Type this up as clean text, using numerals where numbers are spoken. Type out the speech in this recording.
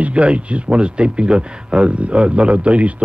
These guys just want us taping not a dirty story.